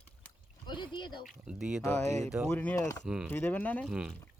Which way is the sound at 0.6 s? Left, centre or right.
Left.